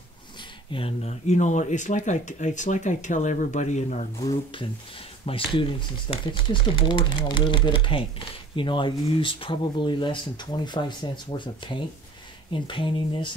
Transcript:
And you know, it's like I tell everybody in our groups and my students and stuff, it's just a board and a little bit of paint. You know, I used probably less than 25 cents worth of paint in painting this.